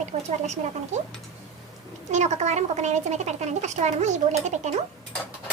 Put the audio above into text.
పెట్టుకోవచ్చు వరలక్ష్మి వ్రతానికి. నేను ఒక్కొక్క వారం ఒక్కొక్క నైవేద్యం అయితే పెడతానండి. ఫస్ట్ వారము ఈ బూరెలు అయితే పెట్టాను.